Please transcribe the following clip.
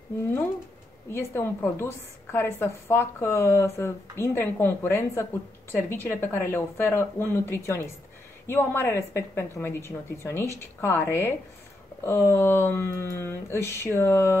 Nu este un produs care să intre în concurență cu serviciile pe care le oferă un nutriționist. Eu am mare respect pentru medicii nutriționiști care își